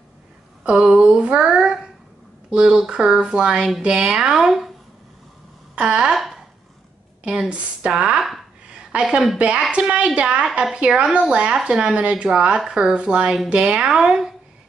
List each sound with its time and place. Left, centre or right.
0.7 s speech: centre
1.0 s speech: centre
4.4 s speech: centre
5.8 s a woman's voice: centre
6.1 s speech: centre
7.4 s a woman's voice: right
8.2 s speech: centre
8.6 s a sound: centre
9.7 s a woman's voice: right
12.9 s a woman's voice: centre